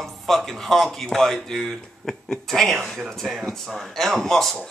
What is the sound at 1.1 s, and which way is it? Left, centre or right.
Speech, centre.